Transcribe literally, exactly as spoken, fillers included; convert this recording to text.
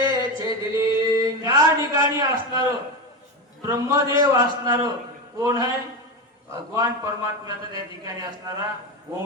छेदिले. त्या ठिकाणी असणार ब्रह्मदेव असणार कोण आहे? भगवान परमात्म्याचा त्या ठिकाणी असणारा.